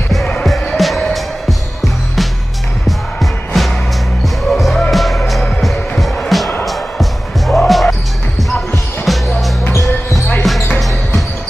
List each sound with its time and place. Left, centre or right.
0.5 s music: centre
3.2 s music: centre
9.0 s music: centre
9.7 s basketball bounce: left
10.4 s basketball bounce: centre